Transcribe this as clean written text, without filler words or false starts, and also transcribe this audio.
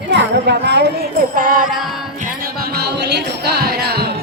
Dnyanoba Mauli Tukaram. Dnyanoba Mauli Tukaram.